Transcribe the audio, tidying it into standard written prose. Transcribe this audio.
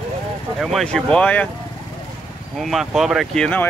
É uma jiboia, uma cobra que não é.